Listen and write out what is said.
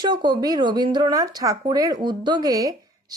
কবি রবীন্দ্রনাথ ঠাকুরের উদ্যোগে।